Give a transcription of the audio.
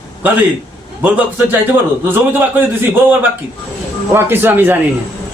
কাজী বউ বাক চাইতে পারো তো, জমি তো বাক করে দিছি, বউ আর বাকি। ও কিছু আমি জানি না।